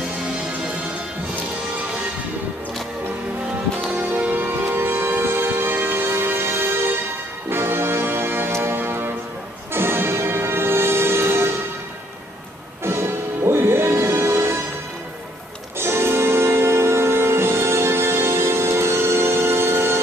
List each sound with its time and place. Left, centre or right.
3.9 s music: right
12.8 s music: right
15.8 s music: right